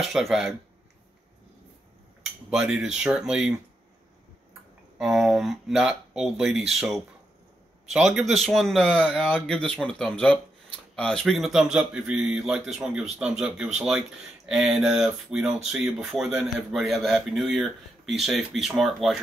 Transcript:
I've had, but it is certainly not old lady soap. So I'll give this one a thumbs up. Speaking of thumbs up, if you like this one, give us a thumbs up, give us a like, and if we don't see you before then, everybody have a happy new year. Be safe, be smart, wash your